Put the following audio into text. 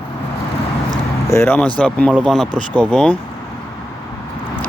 Rama została pomalowana proszkowo.